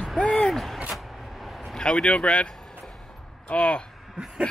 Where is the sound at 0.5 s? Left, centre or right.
Centre.